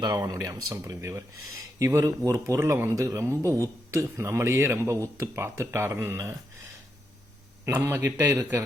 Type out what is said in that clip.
பகவானுடைய அம்சம் புரிந்தவர். இவர் ஒரு பொருளை வந்து ரொம்ப உத்து, நம்மளையே ரொம்ப உத்து பார்த்துட்டாருன்னு நம்மக்கிட்ட இருக்கிற.